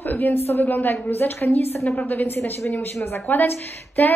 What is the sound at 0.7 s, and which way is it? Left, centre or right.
A woman's voice, left.